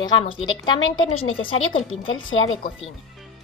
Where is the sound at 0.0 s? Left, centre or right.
Left.